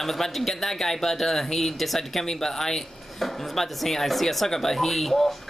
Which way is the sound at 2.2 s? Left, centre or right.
Centre.